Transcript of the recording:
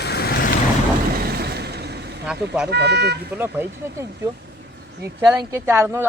માથું ભારું ભારું થઈ ગયું. પેલો ભાઈ છે કે ગયો રિક્ષા લઈને કે ચારનો.